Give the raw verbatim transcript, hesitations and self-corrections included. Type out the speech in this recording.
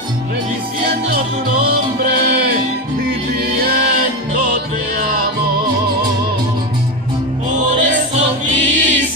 Bendiciendo tu nombre y pidiéndote amor. Por eso quise.